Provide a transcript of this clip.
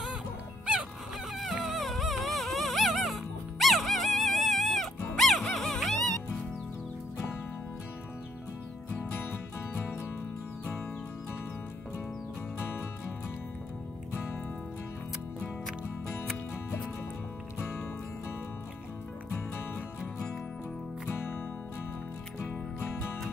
(no speech)